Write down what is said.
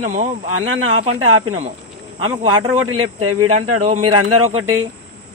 అన్న ఆపంటే ఆపినాము. ఆమెకు వాటర్ కొట్టి లేపితే వీడంటాడు మీరు అందరు ఒకటి.